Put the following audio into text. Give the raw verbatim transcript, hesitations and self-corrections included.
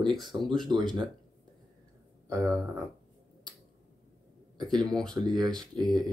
Conexão dos dois, né? Ah, aquele monstro ali é, é,